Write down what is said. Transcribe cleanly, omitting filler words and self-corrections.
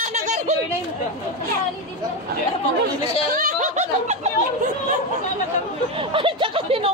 Your name? Ay, tsaka sino?